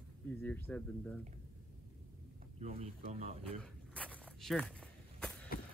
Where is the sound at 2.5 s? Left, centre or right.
Right.